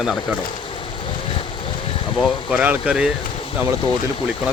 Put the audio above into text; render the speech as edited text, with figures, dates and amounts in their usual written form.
നടക്കാട്ടോ. അപ്പോൾ കുറേ ആൾക്കാർ നമ്മളെ തോട്ടിൽ കുളിക്കണ.